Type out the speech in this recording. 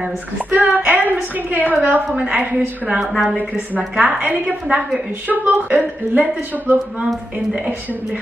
Naam is Christina en misschien ken je me wel van mijn eigen YouTube kanaal, namelijk Christina K. En ik heb vandaag weer een shoplog, een lente shoplog, want in de Action ligt